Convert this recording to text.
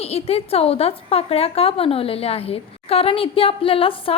इथे 14च पाकळ्या का बनवलेल्या आहेत? कारण इथे आपल्याला 7